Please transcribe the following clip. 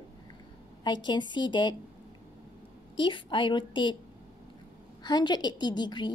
I can see that if I rotate 180 degree.